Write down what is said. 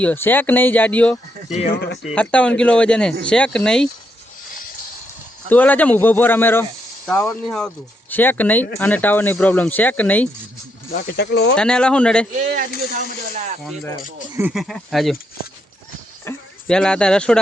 શેક નહીં જાડિયો, 57 કિલો વજન હે, શેક નહીં. તું ઓલા ચમ ઊભો ઊભો રમેરો? ટાવર નહીં આવતું. શેક નહીં અને ટાવરની પ્રોબ્લેમ, શેક નહીં. બાકી ટકલો. તને એલા શું નડે? હાજુ પેલા હતા રસોડા.